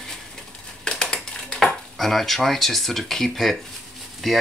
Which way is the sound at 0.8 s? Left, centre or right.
Centre.